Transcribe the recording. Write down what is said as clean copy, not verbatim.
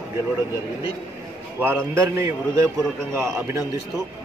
గెలవడం జరిగింది. వారందరినీ హృదయపూర్వకంగా అభినందిస్తూ.